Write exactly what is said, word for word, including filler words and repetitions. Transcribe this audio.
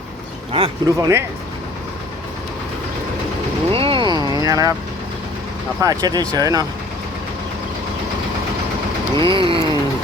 อ่ะมาดูฝั่งนี้ อืมไงนะครับ เอาผ้าเช็ดเฉยๆเนาะ อืม